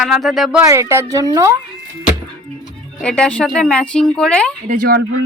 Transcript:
বানাতে দেবো। আর এটার জন্য এটার সাথে ম্যাচিং করে এটা জল।